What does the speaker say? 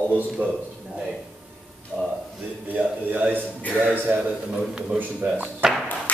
All those opposed? Nay. The ayes have it, the motion passes.